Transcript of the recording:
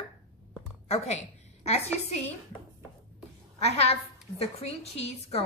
Okay, as you see, I have the cream cheese going.